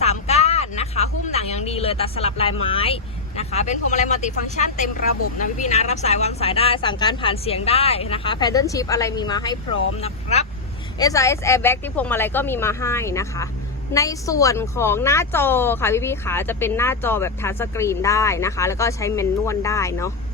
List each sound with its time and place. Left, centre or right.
0.0 s a woman's voice: left
10.9 s a woman's voice: centre